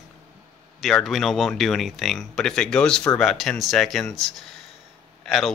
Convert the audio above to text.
the Arduino won't do anything. But if it goes for about 10 seconds at a